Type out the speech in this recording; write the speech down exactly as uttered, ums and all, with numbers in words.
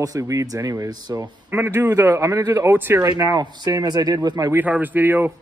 Mostly weeds anyways. So I'm gonna do the I'm gonna do the oats here right now, same as I did with my wheat harvest video.